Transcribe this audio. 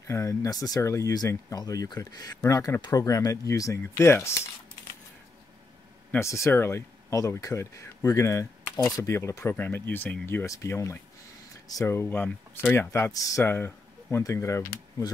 necessarily using, although you could, we're not going to program it using this necessarily, although we could. We're going to also be able to program it using USB only. So yeah, that's one thing that I was